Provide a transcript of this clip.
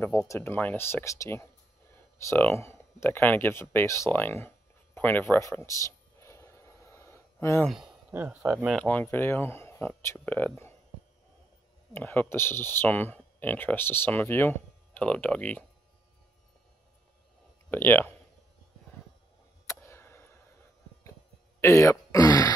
Undervolted to minus 60. So that kind of gives a baseline point of reference. Well, yeah, 5-minute long video, not too bad. I hope this is of some interest to some of you. Hello, doggy. But yeah. Yep.